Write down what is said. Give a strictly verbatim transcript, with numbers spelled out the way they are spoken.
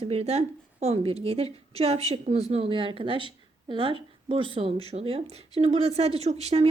birden on bir gelir. Cevap şıkkımız ne oluyor arkadaşlar? Bursa olmuş oluyor. Şimdi burada sadece çok işlem